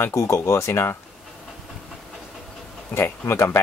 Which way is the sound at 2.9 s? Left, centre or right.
Left.